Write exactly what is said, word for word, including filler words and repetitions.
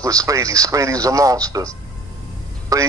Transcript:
With Speedy. Speedy's a monster. Speedy.